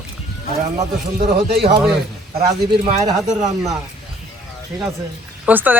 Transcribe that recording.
রান্না তো সুন্দর হতেই হবে, রাজীবের মায়ের হাতের রান্না, ঠিক আছে। ওস্তাদ।